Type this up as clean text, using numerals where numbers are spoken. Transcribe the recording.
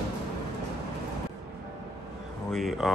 We